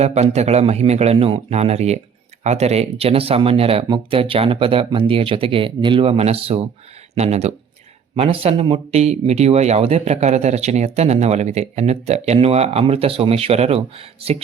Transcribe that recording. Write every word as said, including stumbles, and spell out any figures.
ಪಂಥಗಳ ಮಹಿಮೆಗಳನ್ನು ನಾನರಿಯೆ. ಆದರೆ ಜನಸಾಮಾನ್ಯರ ಮುಗ್ಧ ಜಾನಪದ ಮಂದಿಯ ಜೊತೆಗೆ ನಿಲ್ಲುವ ಮನಸ್ಸು ನನ್ನದು. ಮನಸ್ಸನ್ನು ಮುಟ್ಟಿ ಮಿಡಿಯುವ ಯಾವುದೇ ಪ್ರಕಾರದ ರಚನೆಯತ್ತ ನನ್ನ ಒಲವಿದೆ ಎನ್ನುತ್ತ ಎನ್ನುವ ಅಮೃತ ಸೋಮೇಶ್ವರರು.